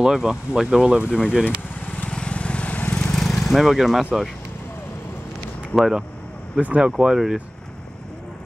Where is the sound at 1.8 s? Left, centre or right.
Left.